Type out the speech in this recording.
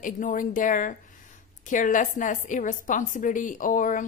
Ignoring their carelessness, irresponsibility, or